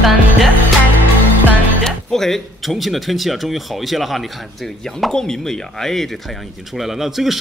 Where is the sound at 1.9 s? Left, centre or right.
Centre.